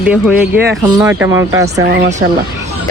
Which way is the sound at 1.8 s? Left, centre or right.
Right.